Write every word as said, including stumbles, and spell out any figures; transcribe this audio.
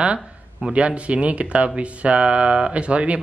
Kemudian di sini kita bisa, eh sorry, ini.